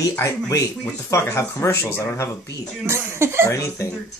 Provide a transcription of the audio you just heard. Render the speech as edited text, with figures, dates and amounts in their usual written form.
Wait, what the fuck? I have commercials. I don't have a beat or anything.